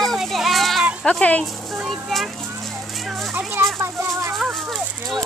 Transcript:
Okay.